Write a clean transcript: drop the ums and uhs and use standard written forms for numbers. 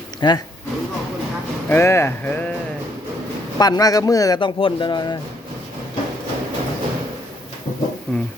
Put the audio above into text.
ฮะ เออ เออ ปั้นมากับมือก็ต้องพ่นตลอดนะ